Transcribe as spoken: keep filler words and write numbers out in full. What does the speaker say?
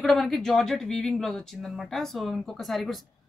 కూడా మనకి georgette weaving blouse వచ్చిందనమాట. సో ఇంకొక సారీ కూడా.